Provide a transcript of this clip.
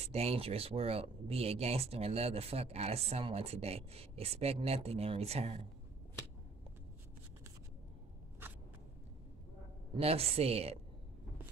Dangerous world. Be a gangster and love the fuck out of someone today. Expect nothing in return. Nuff said.